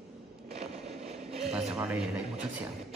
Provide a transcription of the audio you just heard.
Chúng ta sẽ vào đây để lấy một chiếc xẻng.